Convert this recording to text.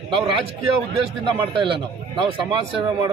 ನಾವು ರಾಜಕೀಯ ಉದ್ದೇಶದಿಂದ ಮಾಡ್ತಾ ಇಲ್ಲ. ನಾವು ಸಮಾಜ ಸೇವೆ ಮಾಡೋ.